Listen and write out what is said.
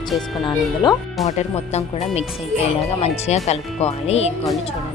చేసుకున్నాను. ఇందులో వాటర్ మొత్తం కూడా మిక్స్ అయిపోయేలాగా మంచిగా కలుపుకోవాలి. ఇదిగోండి చూడండి.